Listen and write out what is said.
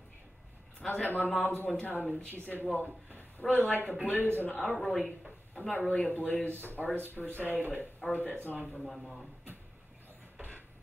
I was at my mom's one time and she said, well, I really like the blues, and I'm not really a blues artist per se, but I wrote that song for my mom.